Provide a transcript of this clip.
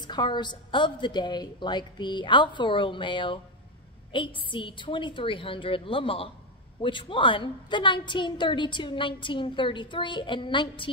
Cars of the day, like the Alfa Romeo 8C 2300 Le Mans, which won the 1932, 1933, and